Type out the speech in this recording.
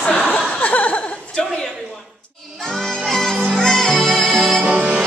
Donate, everyone. My best friend.